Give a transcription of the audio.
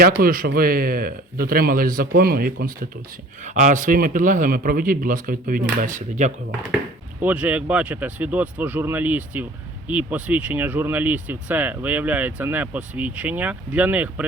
Дякую, що ви дотримались закону і Конституції. А своїми підлеглими проведіть, будь ласка, відповідні бесіди. Дякую вам. Отже, як бачите, свідоцтво журналістів і посвідчення журналістів — це виявляється не посвідчення. Для них.